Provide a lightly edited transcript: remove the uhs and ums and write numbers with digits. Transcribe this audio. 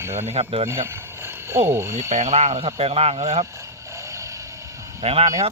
เดินนี่ครับเดินนี่ครับ โอ้นี่แปลงร่างแล้วครับ แปลงร่างแล้วนะครับ แปลงร่างนี่ครับ